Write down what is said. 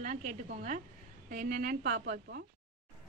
எல்லாம் கேட்டுக்கோங்க. அது என்னென்னு பார்ப்போம் இப்போ.